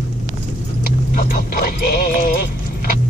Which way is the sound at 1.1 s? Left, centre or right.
Left.